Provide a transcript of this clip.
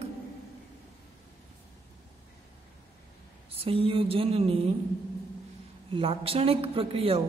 સંયોજનની લાક્ષણિક પ્રક્રિયાઓ.